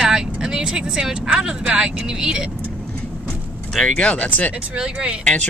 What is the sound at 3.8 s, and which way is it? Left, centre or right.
Speech, left.